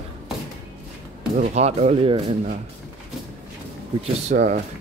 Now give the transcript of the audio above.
A little hot earlier, and we just